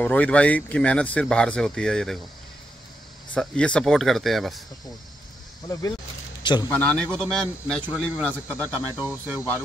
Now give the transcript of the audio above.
रोहित भाई की मेहनत सिर्फ बाहर से होती है, ये देखो ये सपोर्ट करते हैं बस। सपोर्ट मतलब चलो। बनाने को तो मैं नेचुरली भी बना सकता था, टमाटो से उबाल।